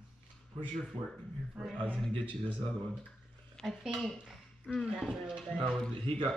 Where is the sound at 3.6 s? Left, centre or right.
Centre.